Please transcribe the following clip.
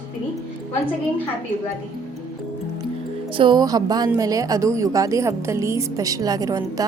Once again, happy Ugadi. So ಹಬ್ಬ ಅಂದಮೇಲೆ ಅದು ಯುಗಾದಿ ಹಬ್ಬದಲ್ಲಿ ಸ್ಪೆಷಲ್ ಆಗಿರುವಂಥ.